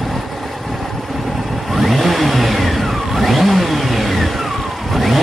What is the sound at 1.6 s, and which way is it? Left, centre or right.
Vehicle, centre.